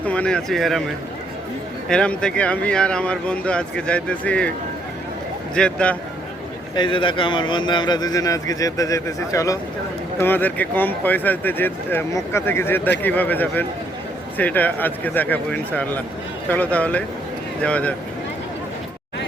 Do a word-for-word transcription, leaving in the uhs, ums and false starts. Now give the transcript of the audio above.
বর্তমানে আছি হেরামে। হেরাম থেকে আমি আর আমার বন্ধু আজকে যাইতেছি জেদ্দা। এই যে দেখো আমার বন্ধু, আমরা দুজনে আজকে জেদ্দা যাইতেছি। চলো তোমাদেরকে কম পয়সাতে জেদ মক্কা থেকে জেদ্দা কিভাবে যাবেন সেটা আজকে দেখাবো ইনশাআল্লাহ। চলো তাহলে যাওয়া যাক।